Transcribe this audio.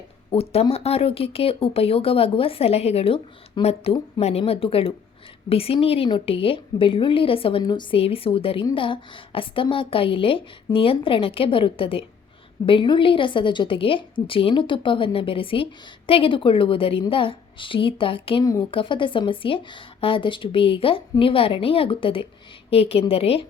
ಉತ್ತಮ ಆರೋಗ್ಯಕ್ಕೆ ಉಪಯೋಗವಾಗುವ ಸಲಹೆಗಳು ಮತ್ತು ಮನೆಮದ್ದುಗಳು. ಬಿಸಿ ನೀರಿನೊಟ್ಟಿಗೆ ಬೆಳ್ಳುಳ್ಳಿ ರಸವನ್ನು ಸೇವಿಸುವುದರಿಂದ ಅಸ್ತಮಾ ಕಾಯಿಲೆ ನಿಯಂತ್ರಣಕ್ಕೆ ಬರುತ್ತದೆ. ಬೆಳ್ಳುಳ್ಳಿ ರಸದ ಜೊತೆಗೆ ಜೇನುತುಪ್ಪವನ್ನು ಬೆರೆಸಿ ತೆಗೆದುಕೊಳ್ಳುವುದರಿಂದ ಶೀತ, ಕೆಮ್ಮು, ಕಫದ ಸಮಸ್ಯೆ ಆದಷ್ಟು ಬೇಗ ನಿವಾರಣೆಯಾಗುತ್ತದೆ. ಏಕೆಂದರೆ.